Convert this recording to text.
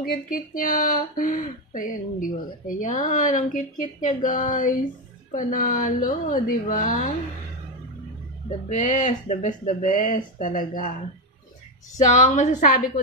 Cute-cute niya. Ayan, hindi ko. Ayan, ang cute-cute niya, guys. Panalo, di ba? The best, the best, the best talaga. So, ang masasabi ko